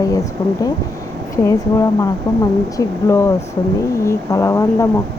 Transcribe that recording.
చేసుకుంటే ఫేస్ కూడా మనకు మంచి గ్లో వస్తుంది. ఈ కలబంద మొక్క.